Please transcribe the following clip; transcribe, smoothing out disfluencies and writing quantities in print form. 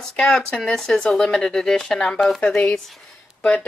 Scouts, and this is a limited edition on both of these. But